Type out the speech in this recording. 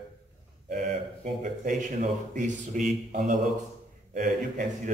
complexation of these three analogs, you can see the